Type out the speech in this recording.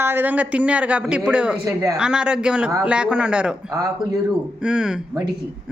ఆ విధంగా తిన్నారు కాబట్టి ఇప్పుడు అనారోగ్యం లేకుండా ఉండారు. ఆకు ఎరువు మడికి.